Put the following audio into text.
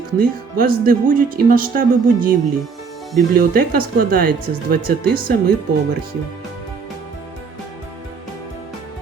Книг вас здивують і масштаби будівлі. Бібліотека складається з 27 поверхів.